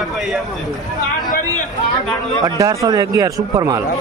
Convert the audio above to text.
1811 super માલ.